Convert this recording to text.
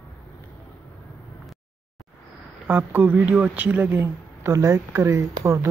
आपको वीडियो अच्छी लगे तो लाइक करें और।